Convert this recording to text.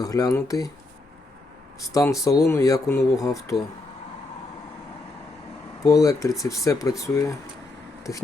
Доглянутий. Стан салону як у нового авто. По електриці все працює.